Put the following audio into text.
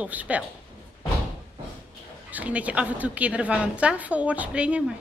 Tof spel. Misschien dat je af en toe kinderen van een tafel hoort springen, maar...